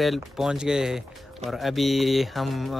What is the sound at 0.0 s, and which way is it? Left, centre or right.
Speech, centre.